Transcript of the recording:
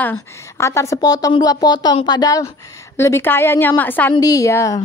Atar sepotong dua potong, padahal lebih kayanya Mak Sandi ya.